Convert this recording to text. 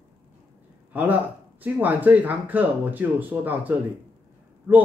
好了，今晚这一堂课我就说到这里。若